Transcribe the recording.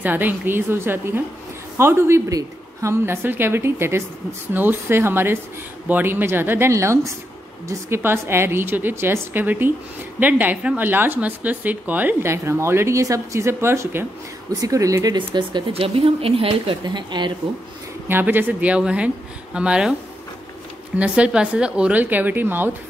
ज़्यादा इंक्रीज हो जाती है। How do we breathe? हम nasal cavity that is nose से हमारे बॉडी में जाता है, then lungs जिसके पास एयर रीच होती है, chest cavity, then diaphragm, a large muscular sheet called diaphragm. Already ये सब चीज़ें पढ़ चुके हैं, उसी को रिलेटेड डिस्कस करते हैं। जब भी हम इनहेल करते हैं एयर को, यहाँ पे जैसे दिया हुआ है हमारा nasal passage, oral cavity, mouth।